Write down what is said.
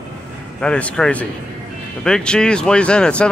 That is crazy. The big cheese weighs in at